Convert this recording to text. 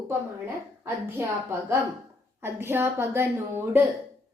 രൂപമാണ് അധ്യാപകം, അധ്യാപകനോട്.